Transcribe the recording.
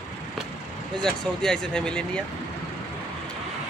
ওই যাক সৌদি আইছে ফ্যামিলি নিয়ে।